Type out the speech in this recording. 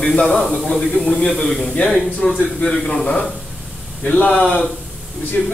இருந்தால் தான் அந்த குழந்தைக்கு முழுமையாக பேர் வைக்கணும். ஏன் இன்சூரன்ஸ் சேர்த்து பேர் வைக்கிறோம்னா எல்லா விஷயத்துமே.